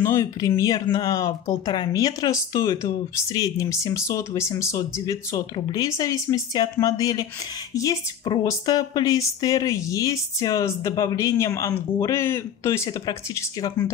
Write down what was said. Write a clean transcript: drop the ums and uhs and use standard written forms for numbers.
Длиной примерно 1,5 метра, стоит в среднем 700, 800, 900 рублей в зависимости от модели. Есть просто полиэстеры, есть с добавлением ангоры, то есть это практически как